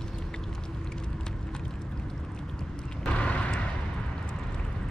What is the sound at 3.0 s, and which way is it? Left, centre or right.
Vehicle, left.